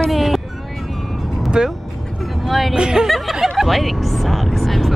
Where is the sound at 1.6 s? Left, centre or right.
Right.